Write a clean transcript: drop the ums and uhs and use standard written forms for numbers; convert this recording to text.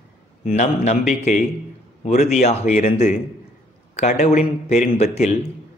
நம் நம்பிக்கை உறுதியாக இருந்து கடவுளின் பேரின்பத்தில்.